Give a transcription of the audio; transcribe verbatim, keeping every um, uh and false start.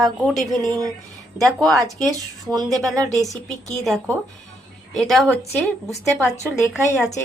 Good evening. দেখো আজকে সন্ধেবেলার রেসিপি কি দেখো, এটা হচ্ছে বুঝতে পারছো লেখাই আছে।